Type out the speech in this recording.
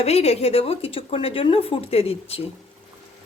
এভাবেই রেখে দেবো, কিছুক্ষণের জন্য ফুটতে দিচ্ছি।